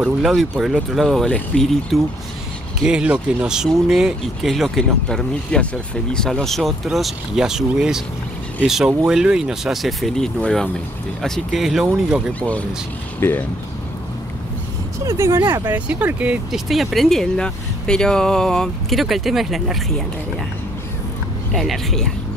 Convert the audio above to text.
Por un lado y por el otro lado va el espíritu, que es lo que nos une y que es lo que nos permite hacer feliz a los otros, y a su vez eso vuelve y nos hace feliz nuevamente. Así que es lo único que puedo decir. Bien. Yo no tengo nada para decir porque estoy aprendiendo, pero creo que el tema es la energía en realidad. La energía.